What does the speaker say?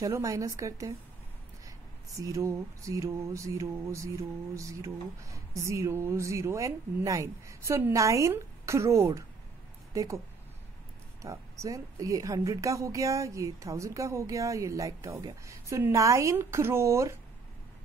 चलो माइनस करते हैं, 0 0 0 0 0 0 0 and 9। So 9 crore. देखो थाउजेंड, ये 100 का हो गया, ये 1000 का हो गया, ये लाख का हो गया। सो 9 करोड़।